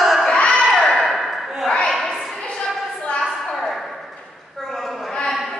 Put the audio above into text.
Better. All right, just finish up this last part. For 1 point.